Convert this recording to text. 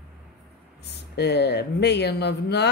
699.